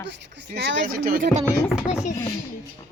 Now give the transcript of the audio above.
30 टाका।